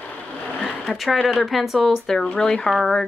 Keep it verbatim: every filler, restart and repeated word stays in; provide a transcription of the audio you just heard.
I've tried other pencils. They're really hard.